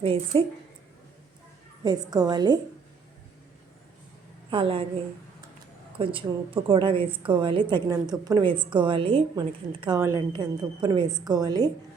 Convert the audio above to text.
వేసుకోవాలి. అలాగే కొంచెం ఉప్పు కూడా వేసుకోవాలి. తగినంత ఉప్పును వేసుకోవాలి. మనకి ఎంత కావాలంటే అంత ఉప్పును వేసుకోవాలి.